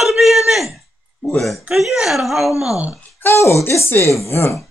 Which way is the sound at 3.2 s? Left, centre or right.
Left.